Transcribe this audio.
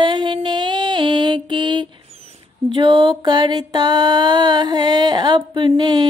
रहने की। जो करता है अपने।